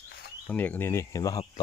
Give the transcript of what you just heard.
มันนี่ เห็นบ่ครับ